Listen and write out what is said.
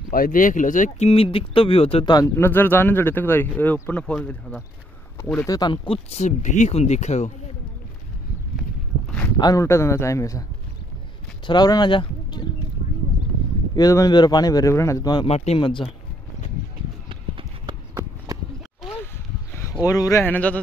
भाई देख लो, चाहे किमी दिखतो भी हो तो नजर जाने जड़े तक तारी, ए, ऊपर ना फोन के दिखा था, उड़े तक तान कुछ भी कोन दिखे हो। आन उल्टा धंधा चाहे हमेशा। छोरा उरे ना जा। ये तो मैंने बेरो पानी भरे उरे ना जा, माटी मत जा। और उरे है ना ज्यादा।